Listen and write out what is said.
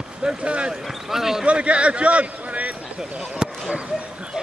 No time. Gotta get a John.